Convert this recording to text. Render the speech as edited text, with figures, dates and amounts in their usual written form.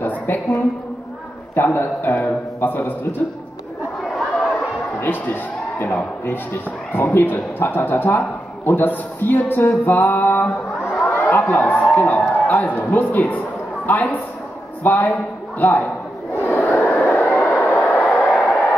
Das Becken, dann, was war das dritte? Richtig, genau, richtig. Trompete, ta ta ta ta. Und das vierte war Applaus, genau. Also, los geht's. 1, 2, 3.